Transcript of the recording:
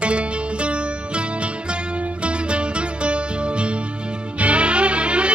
(no speech)